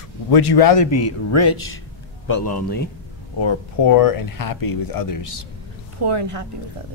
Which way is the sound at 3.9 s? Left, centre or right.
Left.